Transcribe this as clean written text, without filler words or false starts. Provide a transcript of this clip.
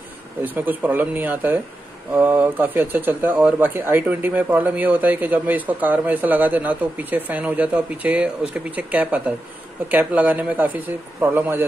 तो इसमें कुछ प्रॉब्लम नहीं आता है, काफ़ी अच्छा चलता है। और बाकी i20 में प्रॉब्लम ये होता है कि जब मैं इसको कार में ऐसा लगाते ना तो पीछे फ़ैन हो जाता है और पीछे उसके पीछे कैप आता है, तो कैप लगाने में काफ़ी सी प्रॉब्लम आ जाती है।